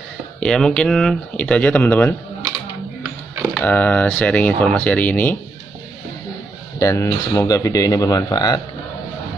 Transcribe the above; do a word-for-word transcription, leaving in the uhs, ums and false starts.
Ya, mungkin itu aja teman-teman, uh, sharing informasi hari ini, dan semoga video ini bermanfaat.